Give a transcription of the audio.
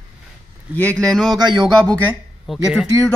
ये एक लेनोवो का योगा बुक है। ये 52।